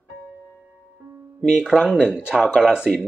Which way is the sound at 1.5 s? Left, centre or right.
Centre.